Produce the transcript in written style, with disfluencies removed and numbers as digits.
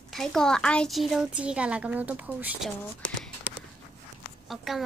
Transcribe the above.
睇過 IG 都知㗎啦，咁我都 post 咗。我今日。